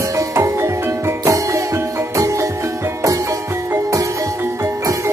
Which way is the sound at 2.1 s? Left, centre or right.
Right.